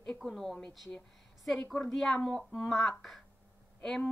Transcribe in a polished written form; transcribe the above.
Economici. Se ricordiamo MAC,